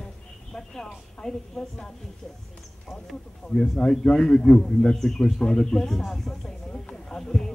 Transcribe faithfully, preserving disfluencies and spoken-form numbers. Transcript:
But uh, I request our teachers also to follow. Yes, I join with you in that request to other I request teachers. Our society, our parents.